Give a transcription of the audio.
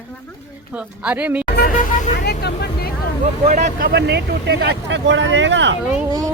हो, अरे मी वो घोड़ा कबर नहीं टूटेगा, अच्छा घोड़ा रहेगा।